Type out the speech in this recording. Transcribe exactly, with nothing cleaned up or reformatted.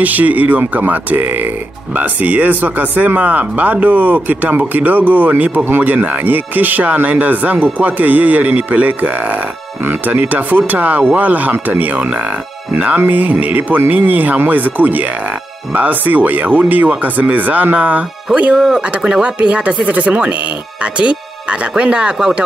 Ili wamkamate. Basi Yesu akasema, bado kitambo kidogo nipo pamoja nanyi, kisha naenda zangu kwake yeye alinipeleka. Mtanitafuta wala hamtaniona. Nami nilipo ninyi hamwezi kuja. Basi Wayahudi wakasemezana, huyu atakwenda wapi hata sisi tusimuone? Ati atakwenda kwa.